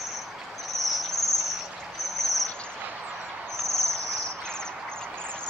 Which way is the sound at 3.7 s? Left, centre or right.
Right.